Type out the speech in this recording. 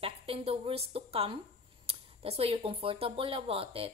Expecting the worst to come. That's why you're comfortable about it.